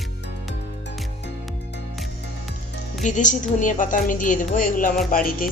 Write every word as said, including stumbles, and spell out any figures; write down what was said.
বিদেশি ধনিয়া পাতা আমি দিয়ে দেবো, এগুলো আমার বাড়িতে।